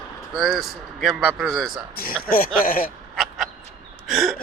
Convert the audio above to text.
To jest gęba prezesa.